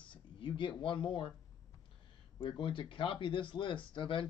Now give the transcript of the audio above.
You get one more. We're going to copy this list of